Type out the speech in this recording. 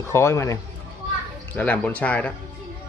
Khói mà nè, đã làm bonsai đó.